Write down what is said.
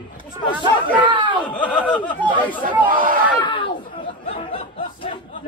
What's up now? What is wrong?